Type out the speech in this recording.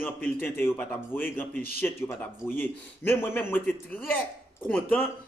Gen anpil tenten yo pa t ap voye, gen anpil shit yo pa t ap voye. Men mwen menm mwen te trè kontan.